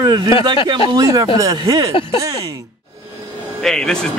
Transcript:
Dude, I can't believe after that hit. Dang. Hey, this is